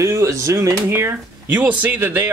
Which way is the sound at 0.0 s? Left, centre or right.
Right.